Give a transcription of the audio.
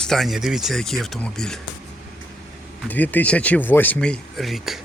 Стані, дивіться, який автомобіль. 2008 рік.